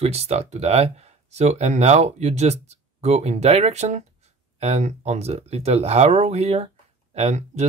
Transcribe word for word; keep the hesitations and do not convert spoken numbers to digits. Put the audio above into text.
Twitch start to die. So, and now you just go in direction and on the little arrow here and just